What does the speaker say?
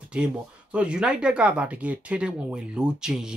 သတင်းပေါ့။ဆိုတော့ United ကသာတကယ်ထဲထဲဝင်ဝင်လိုချင်ရ